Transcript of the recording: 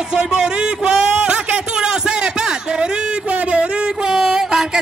Soy boricua. Pa' que tú lo sepas. Boricua, boricua. Pa' que